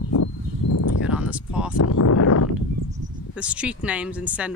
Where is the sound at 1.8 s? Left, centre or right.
Left.